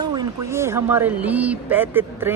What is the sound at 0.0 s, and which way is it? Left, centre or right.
Speech, centre.